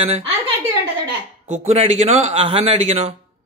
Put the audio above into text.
ആർക്കാ അടി വേണ്ടത് ഇവിടെ? കുക്കുനെ അടിക്കണോ അഹനെ അടിക്കണോ?